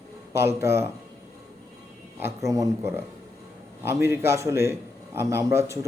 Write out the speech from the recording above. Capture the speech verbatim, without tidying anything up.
পাল্টা আক্রমণ করা। আমেরিকা আসলে আমরা ছোট।